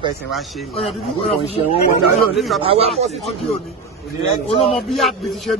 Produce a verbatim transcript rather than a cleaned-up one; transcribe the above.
Person wá ṣe. Ọ̀yàn dúdú, ọ̀yàn funfun. Àwa positive. Audio ni. Olómọ bí àgbè ti ṣe.